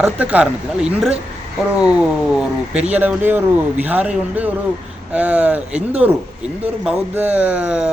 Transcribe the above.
மறுத்த காரணத்தினால் இன்று ஒரு ஒரு பெரிய அளவிலே ஒரு விஹாரை ஒன்று ஒரு எந்த ஒரு பௌத்த